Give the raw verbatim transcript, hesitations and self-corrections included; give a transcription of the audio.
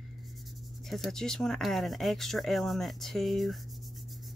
because I just want to add an extra element to